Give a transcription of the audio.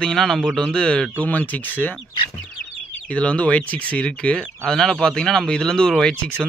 பார்த்தீங்கன்னா நம்மகிட்ட வந்து 2 month chicks, இதில் வந்து ஒயிட் சிக்ஸ் இருக்குது. அதனால் பார்த்தீங்கன்னா நம்ம இதுலேருந்து ஒரு ஒயிட் சிக்ஸ் வந்து.